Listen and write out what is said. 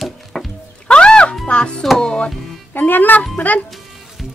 Ah, lasut. Gantian Mar, meren.